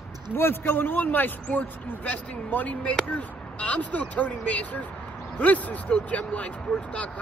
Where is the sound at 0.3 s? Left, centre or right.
Left.